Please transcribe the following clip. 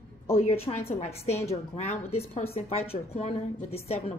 Or you're trying to like stand your ground with this person, fight your corner with the Seven of